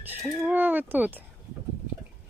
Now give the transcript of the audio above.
Чего вы тут?